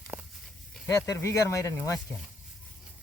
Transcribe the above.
খেতের বিঘার মাইরা নিমাস কেন?